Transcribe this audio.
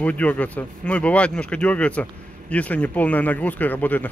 Будет дергаться. Ну и бывает немножко дергается, если не полная нагрузка, работает на